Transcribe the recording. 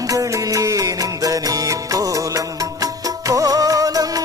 கண்களில் ஏன் இந்த நீர் கோலம் கோலம்?